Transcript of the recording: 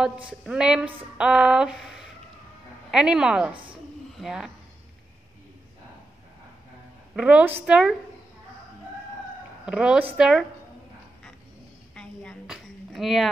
Names of animals. Ya. Rooster. Rooster. Ayam jantan. Iya.